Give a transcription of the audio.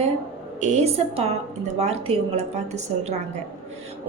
ஏசப்பா இந்த வார்த்தையை உங்களை பார்த்து சொல்கிறாங்க.